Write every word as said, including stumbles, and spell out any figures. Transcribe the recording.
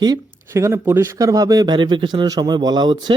সেখানে পরিষ্কারভাবে ভেরিফিকেশনের সময় বলা হচ্ছে।